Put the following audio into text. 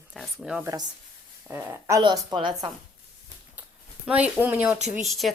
Teraz mój obraz. Aloes polecam. No i u mnie oczywiście.